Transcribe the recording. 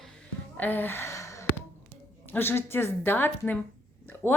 життєздатним.